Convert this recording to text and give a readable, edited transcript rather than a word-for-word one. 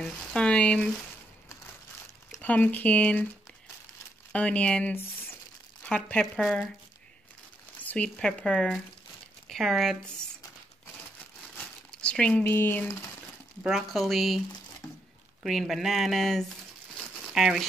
Thyme, pumpkin, onions, hot pepper, sweet pepper, carrots, string bean, broccoli, green bananas, Irish.